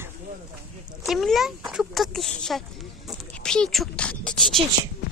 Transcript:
Değil mi lan? Çok tatlısın sen. Hepsini çok tatlı çiçek.